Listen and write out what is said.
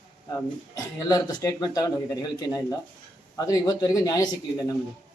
ಎಲ್ಲರದ್ದು ಸ್ಟೇಟ್ಮೆಂಟ್ ತಗೊಂಡು ಹೋಗಿದ್ದಾರೆ, ಹೇಳಿಕೆನ ಎಲ್ಲ. ಆದರೆ ಇವತ್ತವರೆಗೂ ನ್ಯಾಯ ಸಿಕ್ಕಲಿಲ್ಲ ನಮಗೆ.